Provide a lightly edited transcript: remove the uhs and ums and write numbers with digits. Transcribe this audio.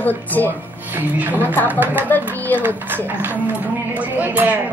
হচ্ছে, আমার তাতান দাদার বিয়ে হচ্ছে।